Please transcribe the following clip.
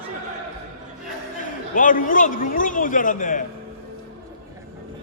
와, 르브론 뭔 줄 알았네.